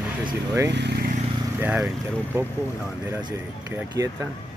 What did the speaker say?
No sé si lo ven, deja de ventear un poco, la bandera se queda quieta.